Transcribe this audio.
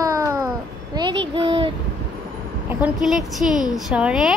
Very good. এখন কি লিখছি? স্বরে।